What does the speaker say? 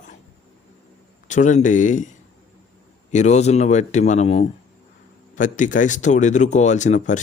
చూడండి, ఈ రోజులను బట్టి మనము ప్రతి క్రైస్తవుడు ఎదుర్కోవాల్సిన.